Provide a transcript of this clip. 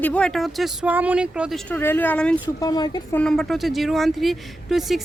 দিব। এটা হচ্ছে সোয়ামনি cloth store, railway Alamin super market. Phone নাম্বারটা হচ্ছে 01326।